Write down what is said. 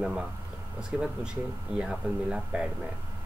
उसके बाद मुझे यहाँ पर मिला पैडमैन।